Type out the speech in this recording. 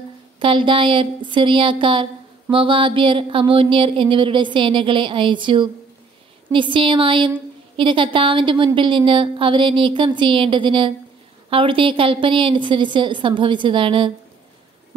കൽദായർ, സിറിയാക്കാർ, മൊവാബ്യർ, അമോന്യർ എന്നിവരുടെ സേനകളെ അയച്ചു. നിശ്ചയമായും ഇത് കർത്താവിന്റെ മുൻപിൽ നിന്ന് അവരെ നീക്കം ചെയ്യേണ്ടതിന് അവിടുത്തെ കൽപ്പനയനുസരിച്ച് സംഭവിച്ചതാണ്.